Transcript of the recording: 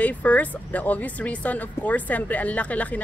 First, the obvious reason, of course, siyempre ang laki-laki.